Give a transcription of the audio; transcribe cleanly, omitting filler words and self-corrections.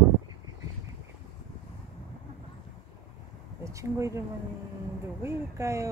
이 친구 이름은 누구일까요?